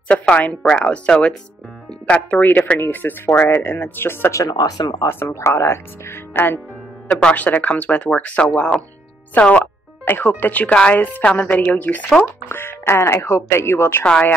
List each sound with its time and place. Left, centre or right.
0.1 s speech: centre
4.3 s speech: left
4.6 s speech: left
5.0 s speech: left
7.1 s speech: centre
12.4 s speech: left